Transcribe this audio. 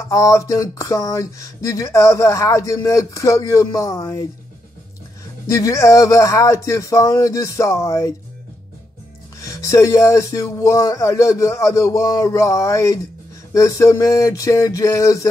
Often kind. Did you ever have to make up your mind? Did you ever have to finally decide? Say yes to one, I love the other one, right? There's so many changes.